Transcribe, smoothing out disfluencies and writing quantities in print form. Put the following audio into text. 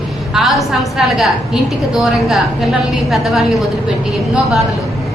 6 సంవత్సరాలుగా ఇంటికి దూరంగా పిల్లల్ని పెద్దవాళ్ళని వదిలిపెట్టి ఎన్నో బాధలు.